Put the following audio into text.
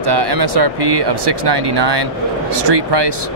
MSRP of $699, street price